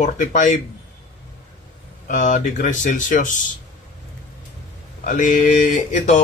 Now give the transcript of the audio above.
45 degrees Celsius. Ali ito.